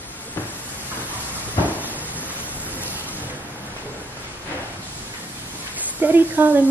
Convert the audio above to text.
Steady calling.